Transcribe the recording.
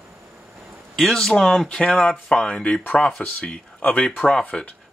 Islam cannot find a prophecy of a prophet.